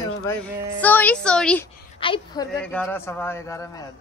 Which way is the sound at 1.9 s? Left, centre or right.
Centre.